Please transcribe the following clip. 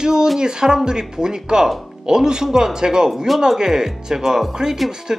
꾸준히 사람들이 보니까 어느 순간 제가 우연하게 제가 크리에이티브.